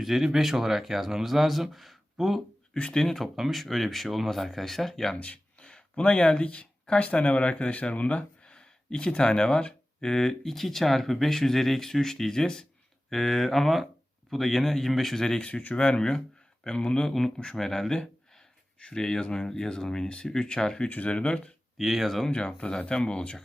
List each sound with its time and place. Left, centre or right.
0.0 s speech: centre
2.7 s speech: centre
3.3 s speech: centre
5.1 s a sound: left
5.7 s speech: centre
10.0 s speech: centre
15.4 s speech: centre
20.9 s speech: left
21.8 s speech: centre
22.3 s speech: left